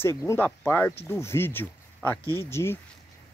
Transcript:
Segunda parte do vídeo aqui de